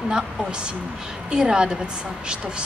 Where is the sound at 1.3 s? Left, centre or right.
Centre.